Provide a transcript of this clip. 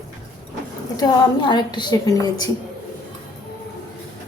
এটা আমি আরেকটা শেপে নিয়েছি।